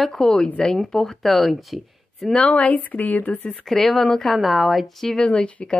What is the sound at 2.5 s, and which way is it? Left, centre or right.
Speech, left.